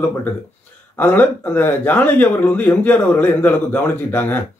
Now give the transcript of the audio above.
சொல்லப்பட்டது. அதனால அந்த ஜானகி அவர்கள் வந்து எம்ஜிஆர் அவர்களை எந்த அளவுக்கு கவனிச்சுக்கிட்டாங்க.